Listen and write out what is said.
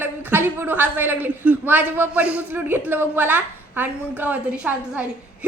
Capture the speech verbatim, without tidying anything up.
मी खाली पडू हसायला लागले. माझ्या पप्पानी उचलून घेतलं मग मला आणि मग केव्हा तरी शांत झाली.